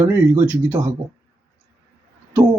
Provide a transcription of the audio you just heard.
읽어주기도 하고 또.